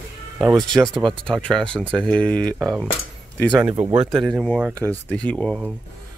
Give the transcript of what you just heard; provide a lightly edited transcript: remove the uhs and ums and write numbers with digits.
I was just about to talk trash and say, hey, these aren't even worth it anymore because the heat wall.